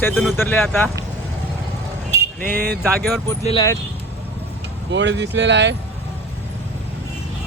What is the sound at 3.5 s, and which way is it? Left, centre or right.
Speech, centre.